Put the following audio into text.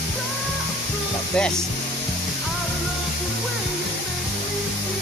The best.